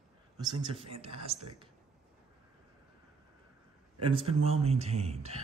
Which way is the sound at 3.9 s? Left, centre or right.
Centre.